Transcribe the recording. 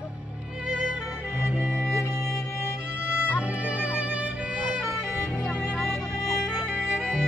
(no speech)